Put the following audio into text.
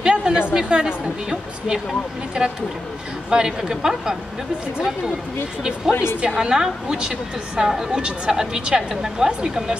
Ребята насмехались над ее успехами в литературе. Варя, как и папа, любит литературу. И в повести она учится отвечать одноклассникам на